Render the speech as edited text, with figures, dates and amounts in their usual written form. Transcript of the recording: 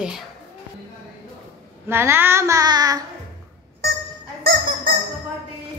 नानामा।